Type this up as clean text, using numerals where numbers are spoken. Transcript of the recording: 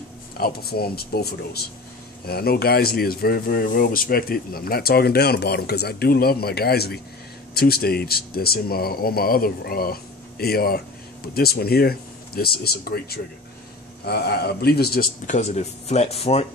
Outperforms both of those. And I know Geissele is very, very well respected, and I'm not talking down about him because I do love my Geissele two-stage that's in my on my other AR. But this one here, this is a great trigger. I believe it's just because of the flat front.